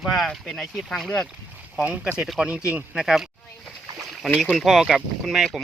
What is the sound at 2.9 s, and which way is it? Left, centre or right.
Speech, centre.